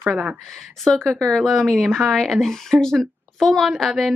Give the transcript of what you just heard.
for that. Slow cooker, low, medium, high, and then there's a full-on oven.